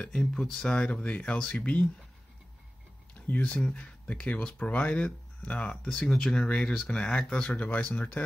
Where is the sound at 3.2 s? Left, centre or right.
Centre.